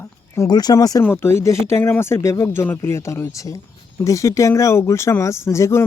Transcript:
গুলশা মাছের মতোই দেশি ট্যাংরা মাছের ব্যাপক জনপ্রিয়তা রয়েছে। দেশি ট্যাংরা ও গুলশা মাছ যে কোনো।